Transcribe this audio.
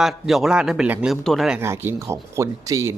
เยาวราชนั้นเป็นแหล่งเริ่มต้นและแหล่งหากินของคนจีน